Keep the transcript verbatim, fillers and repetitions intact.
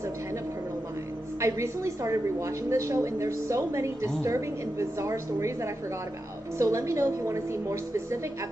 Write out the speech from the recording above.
Ten of Criminal Minds. I recently started rewatching this show and there's so many disturbing and bizarre stories that I forgot about. So let me know if you want to see more specific.